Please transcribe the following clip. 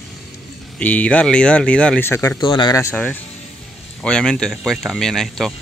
Y darle y darle y darle y sacar toda la grasa, ¿ves? Obviamente después también a esto.